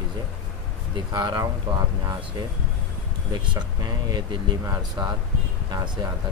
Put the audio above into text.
चीज़ें दिखा रहा हूँ, तो आप यहाँ से देख सकते हैं। ये दिल्ली में हर साल यहाँ से आता।